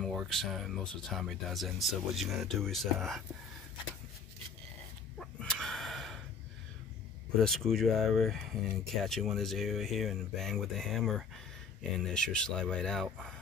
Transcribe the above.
Works, most of the time it doesn't. So what you're gonna do is put a screwdriver and catch it on this area here and bang with the hammer, and it should slide right out.